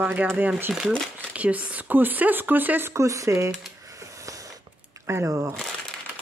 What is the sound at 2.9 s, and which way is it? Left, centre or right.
Speech, right.